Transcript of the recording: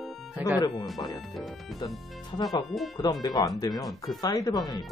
생각을 해보면 말이 안 돼요. 일단 찾아가고 그 다음 내가 안 되면 그 사이드 방향이.